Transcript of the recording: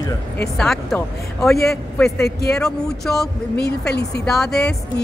Exacto. Oye, pues te quiero mucho, mil felicidades.